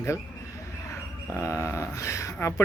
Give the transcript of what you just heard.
அப்படி.